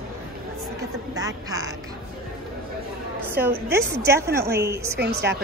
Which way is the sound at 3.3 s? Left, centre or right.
Centre.